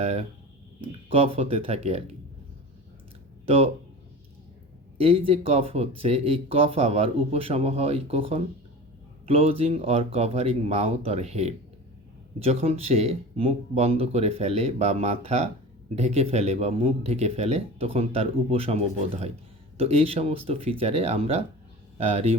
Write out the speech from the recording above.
কফ হতে থাকে আর কি। তো এই যে কফ হচ্ছে, এই কফ আবার উপশম হয় কখন? Closing or covering mouth or head, যখন সে মুখ বন্ধ করে ফেলে বা মাথা ঢেকে ফেলে বা মুখ ঢেকে ফেলে, তখন তার উপশম বোধ হয়। তো এই সমস্ত ফিচারে আমরা।